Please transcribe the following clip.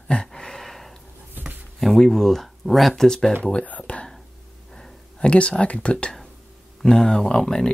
And we will wrap this bad boy up. I guess I could put... No, I may need.